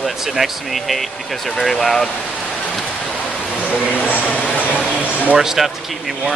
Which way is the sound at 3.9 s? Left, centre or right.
Left.